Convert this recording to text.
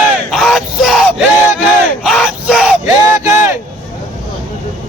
हम सब एक है, हम सब एक है।